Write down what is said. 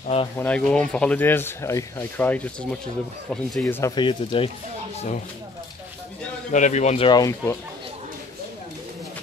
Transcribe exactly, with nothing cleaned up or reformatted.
Uh, when I go home for holidays, I, I cry just as much as the volunteers have here today. So, not everyone's around, but.